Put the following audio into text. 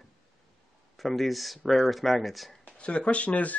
from these rare earth magnets. So the question is,